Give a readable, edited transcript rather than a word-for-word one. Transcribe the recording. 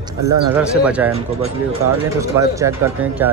अल्लाह नज़र से बचाए इनको। बस ये उतार लें, फिर उसके बाद चेक करते हैं क्या।